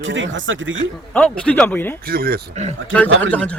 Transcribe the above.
기득이 갔어, 기득이? 어, 기대기 안 보이네? 기대 어디 갔어? 아, 기득이 가버렸네.